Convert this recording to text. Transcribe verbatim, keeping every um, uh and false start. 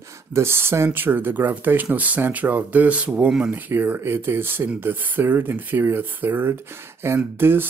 The center, the gravitational center of this woman here, it is in the third, inferior third, and this